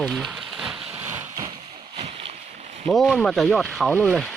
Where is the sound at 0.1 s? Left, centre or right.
Centre.